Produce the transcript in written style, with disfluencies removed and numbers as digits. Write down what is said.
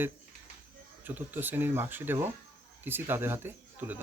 চতুর্থ শ্রেণীর মার্কশিট এবং টিসি তাদের হাতে তুলে দেওয়া।